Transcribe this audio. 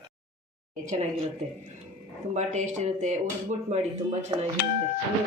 ಚೆನ್ನಾಗಿರುತ್ತೆ, ತುಂಬ ಟೇಸ್ಟ್ ಇರುತ್ತೆ. ಹುರಿದ್ಬಿಟ್ಟು ಮಾಡಿ, ತುಂಬ ಚೆನ್ನಾಗಿರುತ್ತೆ.